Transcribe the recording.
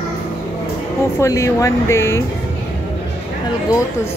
Hopefully one day I'll go to